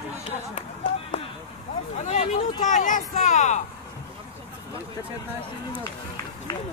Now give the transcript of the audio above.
Panowie, minuta, jazda! Jeszcze 15 minut.